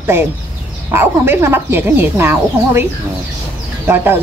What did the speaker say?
Tiền mà Út không biết nó mất về cái nhiệt nào, Út không có biết. Rồi từ.